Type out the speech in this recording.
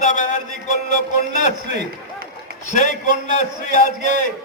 ব্যানার্জি করলো কন্যাশ্রী, সেই কন্যাশ্রী আজকে।